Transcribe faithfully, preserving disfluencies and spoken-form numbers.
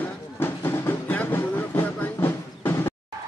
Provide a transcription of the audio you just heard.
ଏହାକୁ ମନେ ରଖିବା ପାଇଁ।